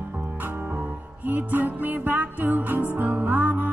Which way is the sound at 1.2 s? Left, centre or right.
Right.